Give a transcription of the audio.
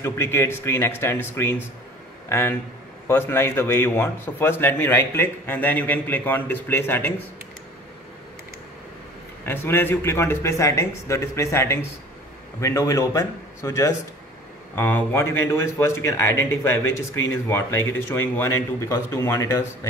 Duplicate screen, extend screens, and personalize the way you want. So first let me right click and then you can click on display settings. As soon as you click on display settings, the display settings window will open. So just what you can do is first you can identify which screen is what. Like it is showing 1 and 2 because two monitors.